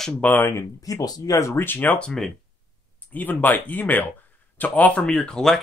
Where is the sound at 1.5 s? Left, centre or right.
Left.